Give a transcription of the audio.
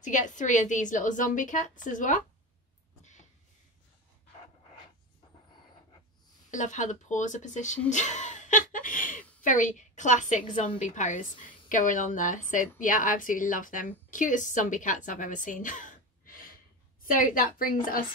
To get three of these little zombie cats as well. I love how the paws are positioned. Very classic zombie pose going on there. So yeah, I absolutely love them. Cutest zombie cats I've ever seen. So that brings us